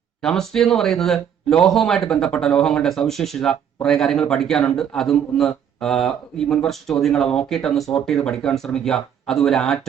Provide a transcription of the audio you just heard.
Chemistry എന്ന് പറയുന്നത് ലോഹവുമായിട്ട് ബന്ധപ്പെട്ട ലോഹങ്ങളുടെ സവിശേഷത, കുറെ കാര്യങ്ങൾ പഠിക്കാനുണ്ട്. അതും ഒന്ന് ഈ മുൻവർഷ ചോദ്യങ്ങളെ നോക്കിയിട്ടൊന്ന് സോർട്ട് ചെയ്ത് പഠിക്കാൻ ശ്രമിക്കുക. അതുപോലെ ആറ്റം.